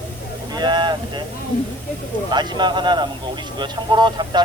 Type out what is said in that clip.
우리야, 그래. 마지막 하나 남은 거 우리 주고요. 참고로 닭다리.